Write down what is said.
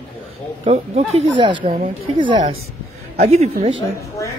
Go kick his ass, Grandma. Kick his ass. I give you permission.